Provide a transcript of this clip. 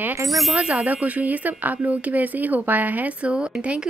And मैं बहुत ज़्यादा खुश हूँ, ये सब आप लोगों की वजह से ही हो पाया है। So thank you.